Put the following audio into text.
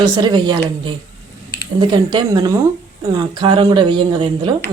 Compulsory వెయ్యాలండి, ఎందుకంటే మనము కారం కూడా వెయ్యం కదా ఇందులో.